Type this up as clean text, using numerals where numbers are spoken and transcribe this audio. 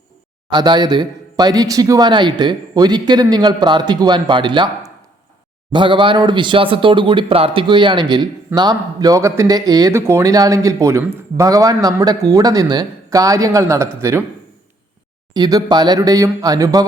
അതായത് പരീക്ഷിക്കുവാനായിട്ട് ഒരിക്കലും നിങ്ങൾ പ്രാർത്ഥിക്കുവാൻ പാടില്ല. ഭഗവാനോട് വിശ്വാസത്തോടു കൂടി പ്രാർത്ഥിക്കുകയാണെങ്കിൽ നാം ലോകത്തിന്റെ ഏത് കോണിലാണെങ്കിൽ പോലും ഭഗവാൻ നമ്മുടെ കൂടെ നിന്ന് കാര്യങ്ങൾ നടത്തിത്തരും. ഇത് പലരുടെയും അനുഭവ.